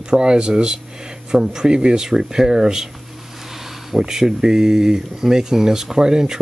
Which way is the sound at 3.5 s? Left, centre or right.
Centre.